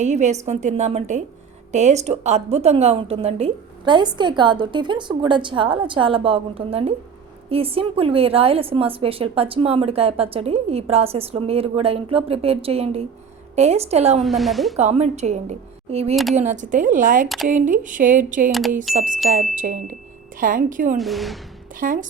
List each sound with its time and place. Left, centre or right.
0.0 s a woman's voice: right
14.2 s a woman's voice: centre
14.8 s a woman's voice: right
17.2 s a woman's voice: centre
17.5 s a woman's voice: right
21.0 s a woman's voice: centre
21.8 s speech: right